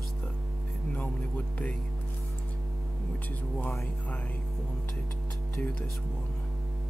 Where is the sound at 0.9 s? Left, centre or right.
Left.